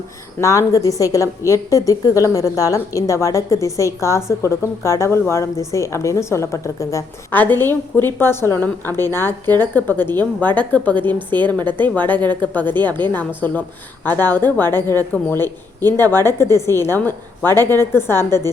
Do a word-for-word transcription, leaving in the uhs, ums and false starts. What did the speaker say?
நான்கு திசைகளும் எட்டு திக்குகளும் இருந்தாலும் இந்த வடக்கு திசை காசு கொடுக்கும் கடவுள் வாழும் திசை அப்படின்னு சொல்லப்பட்டிருக்குங்க. அதுலேயும் குறிப்பாக சொல்லணும் அப்படின்னா கிழக்கு பகுதியும் வடக்கு பகுதியும் சேரும் இடத்தை வடகிழக்கு பகுதி அப்படின்னு நாம் சொல்லுவோம். அதாவது வடகிழக்கு மூலை. இந்த வடக்கு திசையிலும் வடகிழக்கு சார்ந்த.